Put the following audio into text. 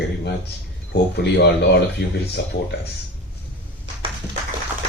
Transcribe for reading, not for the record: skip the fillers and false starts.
Very much. Hopefully all of you will support us.